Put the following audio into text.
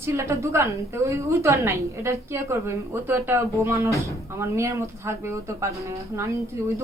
ছিল একটা দোকান, তো ওই তো আর নাই, এটা কে করবে? ও তো একটা বউ মানুষ, আমার মেয়ের মতো থাকবে, ও তো পারবে না। এখন আমি ওই।